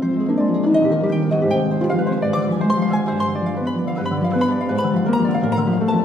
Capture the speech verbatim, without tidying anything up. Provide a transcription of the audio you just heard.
(no speech)